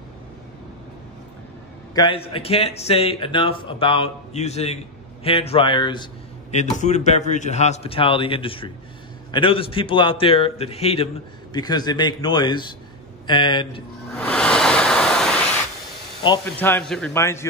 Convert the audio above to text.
Guys, I can't say enough about using hand dryers in the food and beverage and hospitality industry. I know there's people out there that hate them because they make noise, and oftentimes it reminds you